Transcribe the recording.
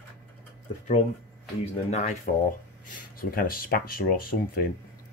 The front, using a knife or some kind of spatula or something.